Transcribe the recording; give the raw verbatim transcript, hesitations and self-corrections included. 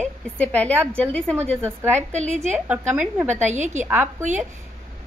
इससे पहले आप जल्दी से मुझे सब्सक्राइब कर लीजिए और कमेंट में बताइए कि आपको ये।